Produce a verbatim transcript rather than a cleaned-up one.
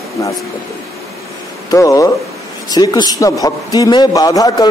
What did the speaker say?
नाश कर देंगे। तो श्री कृष्ण भक्ति में बाधा कर।